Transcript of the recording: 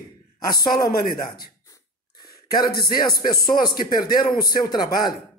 assola a humanidade. Quero dizer às pessoas que perderam o seu trabalho.